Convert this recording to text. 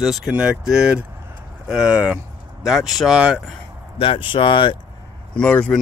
Disconnected. That shot, the motor's been